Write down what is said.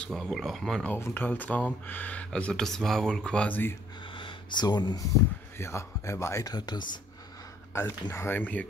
Das war wohl auch mal ein Aufenthaltsraum. Also das war wohl quasi so ein, ja, erweitertes Altenheim. Hier.